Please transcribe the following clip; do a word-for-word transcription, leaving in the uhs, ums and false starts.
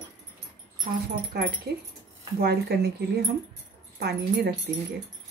Half half काट के boil करने के लिए हम पानी में रख देंगे।